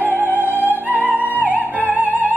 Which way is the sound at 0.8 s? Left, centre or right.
Right.